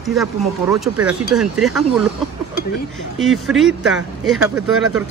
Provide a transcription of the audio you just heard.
Como por 8 pedacitos en triángulo. Frita. Y frita. Esa fue toda la tortilla.